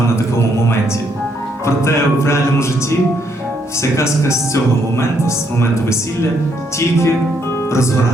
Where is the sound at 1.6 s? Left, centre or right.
Left.